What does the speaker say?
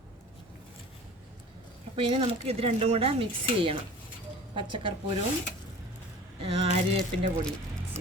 അപ്പോൾ ഇനി നമുക്ക് ഇത് രണ്ടും കൂടെ മിക്സ് ചെയ്യണം, പച്ചക്കർപ്പൂരവും ആര്യവേപ്പിന്റെ പൊടി.